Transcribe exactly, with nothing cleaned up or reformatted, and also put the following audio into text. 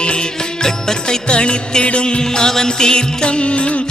வெப்பத்தை தணித்திடும் அவன் தீர்த்தம்.